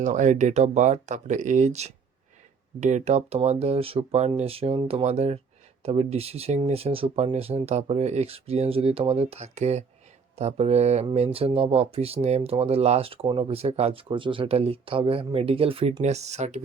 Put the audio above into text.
Date of birth, তারপরে age, date of তোমাদের সুপারনেশন তোমাদের, তারপরে ডিসিগনেশন, সুপারনেশন, তারপরে এক্সপিরিয়েন্স যদি তোমাদের থাকে, তারপরে mention of office name, তোমাদের লাস্ট কোন অফিসে কাজ করছো সেটা লিখতে হবে, medical fitness certificate.